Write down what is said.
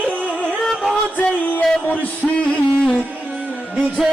মজাইয়া মুর্শিদ নিজে।